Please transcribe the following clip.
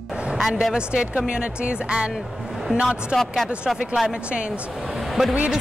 And devastate communities and not stop catastrophic climate change. But we